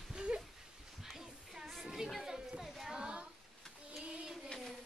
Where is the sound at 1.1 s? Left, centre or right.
Centre.